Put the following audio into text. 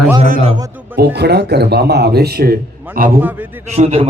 રાજાના પોખણા કરવામાં આવે છે. આવું સુંદર.